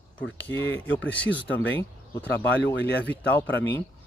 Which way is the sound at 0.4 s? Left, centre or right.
Left.